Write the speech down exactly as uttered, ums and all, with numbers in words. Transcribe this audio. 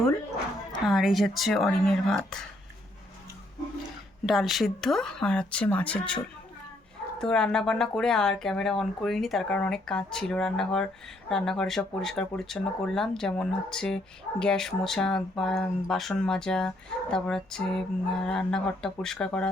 আর এই হচ্ছে অরিনের ভাত, ডাল সিদ্ধ আর হচ্ছে মাছের ঝোল। তো রান্না বান্না করে আর ক্যামেরা অন করিনি, তার কারণ অনেক কাজ ছিল। রান্নাঘর রান্নাঘরে সব পরিষ্কার পরিচ্ছন্ন করলাম, যেমন হচ্ছে গ্যাস মোছা, বাসন মাজা, তারপর হচ্ছে রান্নাঘরটা পরিষ্কার করা।